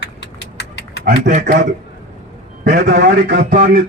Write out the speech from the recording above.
అంతేకాదు, పేదవాడి కష్టాన్ని